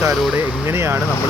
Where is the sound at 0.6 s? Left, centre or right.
Right.